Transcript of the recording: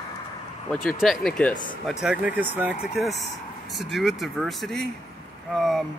What's your Technicus? My Technicus Facticus to do with diversity.